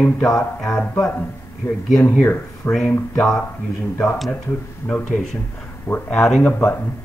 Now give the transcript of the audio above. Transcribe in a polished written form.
Frame.addButton. Here again, here, frame dot, using .NET notation, we're adding a button.